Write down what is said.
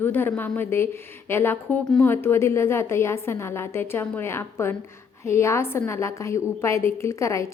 धर्मामध्ये याला खूप महत्त्व दिलं जातं या सणाला, त्याच्यामुळे आपण या सणाला काही उपाय देखील करायचे.